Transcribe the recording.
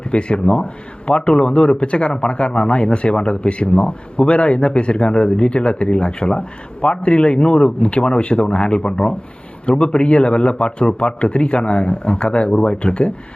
பேசியிருந்தோம். பார்ட் 2வில் வந்து ஒரு பிச்சைக்காரன் பணக்காரனானா என்ன செய்வான்றது பேசியிருந்தோம். குபேரா என்ன பேசியிருக்கான்றது டீட்டெயிலாக தெரியல ஆக்சுவலாக. பார்ட் 3ல இன்னொரு முக்கியமான விஷயத்தை ஒன்று ஹேண்டில் பண்ணுறோம். ரொம்ப பெரிய லெவலில் பார்ட் 3க்கான கதை உருவாயிட்டிருக்கு.